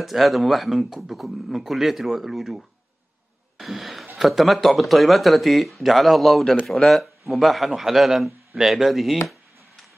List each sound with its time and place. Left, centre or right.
0.0 s speech: centre